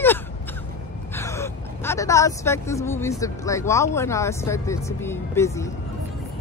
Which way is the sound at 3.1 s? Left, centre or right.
Centre.